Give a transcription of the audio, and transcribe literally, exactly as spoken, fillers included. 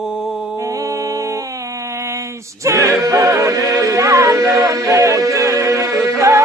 Shqipëria.